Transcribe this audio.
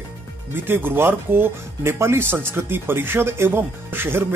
बीते गुरुवार को नेपाली संस्कृति परिषद एवं शहर में।